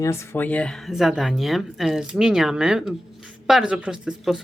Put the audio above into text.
Swoje zadanie. Zmieniamy w bardzo prosty sposób.